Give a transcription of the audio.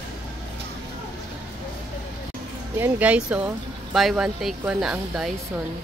Yan guys, oh. Buy one take one na ang Dyson.